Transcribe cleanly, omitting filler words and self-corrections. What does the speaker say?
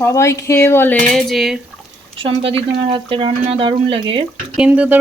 সবাই খেয়ে বলে যে সম্পাদি তোমার হাতে রান্না দারুণ লাগে, কিন্তু তোর।